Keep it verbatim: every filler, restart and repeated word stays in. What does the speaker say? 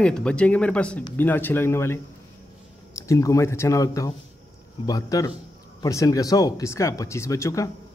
तो बच जाएंगे मेरे पास बिना अच्छे लगने वाले, जिनको मैथ अच्छा ना लगता हो। बहत्तर परसेंट का सौ किसका, पच्चीस बच्चों का।